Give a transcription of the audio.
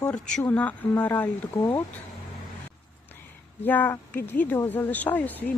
Fortuna Emerald Gold. Я під відео залишаю свій